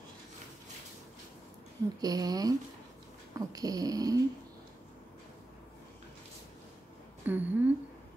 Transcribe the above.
Okay.